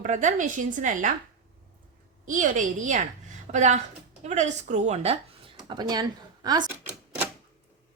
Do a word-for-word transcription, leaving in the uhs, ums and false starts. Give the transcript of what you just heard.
Brother മെഷീൻസിനെല്ലാം ഈ ഒരു ഏരിയയാണ്. അപ്പോൾ ദാ ഇവിടെ ഒരു സ്ക്രൂ ഉണ്ട്. അപ്പോൾ ഞാൻ ആ.